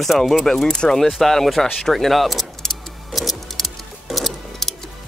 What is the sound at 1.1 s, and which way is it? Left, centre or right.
Vehicle, centre.